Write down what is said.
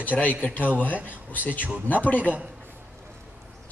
कचरा इकट्ठा हुआ है उसे छोड़ना पड़ेगा।